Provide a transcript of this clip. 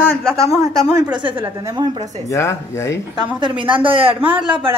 Estamos en proceso, la tenemos en proceso. Ya, ¿y ahí? Estamos terminando de armarla para